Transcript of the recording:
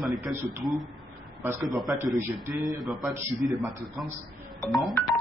Dans lesquelles elle se trouve, parce qu'elle ne doit pas être rejetée, elle ne doit pas subir des maltraitances. Non.